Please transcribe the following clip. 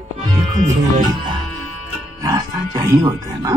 देखो, निकलने का रास्ता चाहिए होता है ना।